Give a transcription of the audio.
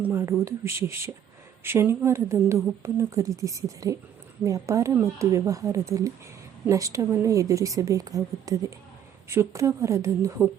ಮಾಡುವುದು ವಿಶೇಷ. ಶನಿವಾರದಂದು ಉಪ್ಪನ್ನು ಖರೀದಿಸಿದರೆ ವ್ಯಾಪಾರ ಮತ್ತು ವ್ಯವಹಾರದಲ್ಲಿ ನಷ್ಟವನ್ನು ಎದುರಿಸಬೇಕಾಗುತ್ತದೆ. ಶುಕ್ರವಾರದಂದು ಉಪ್ಪು.